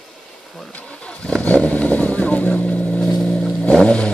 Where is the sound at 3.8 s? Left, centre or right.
Left.